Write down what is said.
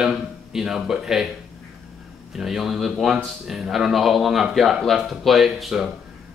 You know, but hey, you know, you only live once, and I don't know how long I've got left to play, so.